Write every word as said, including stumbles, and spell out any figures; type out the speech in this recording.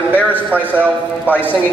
Embarrassed myself by singing.